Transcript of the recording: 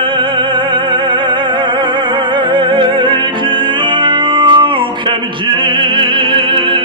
You can give.